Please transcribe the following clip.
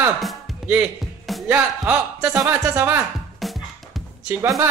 2、1，好，側手翻，側手翻，前滾翻。